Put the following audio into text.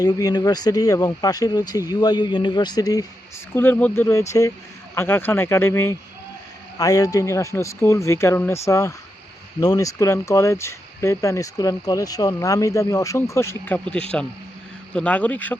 IUB university এবং পাশে রয়েছে ইউআইইউ ইউনিভার্সিটি। স্কুলের মধ্যে রয়েছে Aga Khan academy, ISD international school, Viqarunnisa Noon school and college, Play Pan school and college সহ নামি দামি অসংখ্য শিক্ষা প্রতিষ্ঠান। তো নাগরিক।